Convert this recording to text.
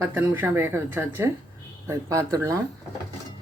10 நிமிஷம் வேக வச்சாச்சு. பார்த்துடலாம்.